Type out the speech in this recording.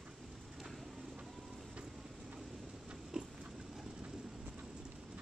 (no speech)